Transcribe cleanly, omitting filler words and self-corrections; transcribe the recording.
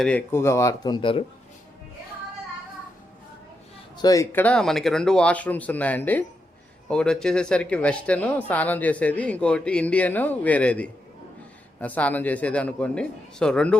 ఎక్కువగా వాడుతుంటారు. సో ఇక్కడ మనకి రెండు వాష్రూమ్స్ ఉన్నాయండి. ఒకటి వచ్చేసేసరికి వెస్టర్న్ స్నానం చేసేది, ఇంకొకటి ఇండియన్ వేరేది స్నానం చేసేది అనుకోండి. సో రెండు.